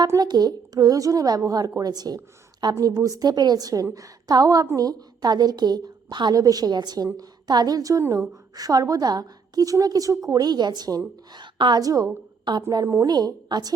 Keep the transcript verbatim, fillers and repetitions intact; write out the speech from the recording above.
আপনাকে প্রয়োজনে ব্যবহার করেছে, আপনি বুঝতে পেরেছেন, তাও আপনি তাদেরকে ভালোবেসে গেছেন, তাদের জন্য সর্বদা কিছু না কিছু করেই গেছেন। আজও আপনার মনে আছে।